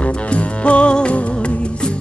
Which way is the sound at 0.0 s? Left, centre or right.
Left.